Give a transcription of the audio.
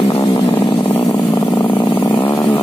(no speech)